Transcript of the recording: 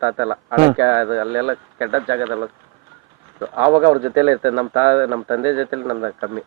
ತಾತ ಎಲ್ಲ ಹಳೆ ಅದು ಅಲ್ಲೆಲ್ಲ ಕೆಟ್ಟ ಜಾಗದಲ್ಲ. ಆವಾಗ ಅವ್ರ ಜೊತೆಲೇ ಇರ್ತದೆ. ನಮ್ಮ ತಂದೆ ಜೊತೆಲಿ ನನ್ನ ಕಮ್ಮಿ.